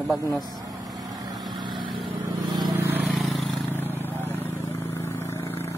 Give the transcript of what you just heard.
Bagnos.